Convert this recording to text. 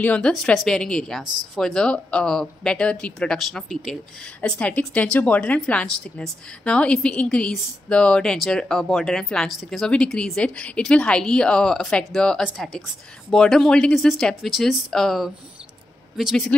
On the stress bearing areas for the better reproduction of detail. Aesthetics, denture border and flange thickness. Now if we increase the denture border and flange thickness or we decrease it, it will highly affect the aesthetics. Border molding is the step which basically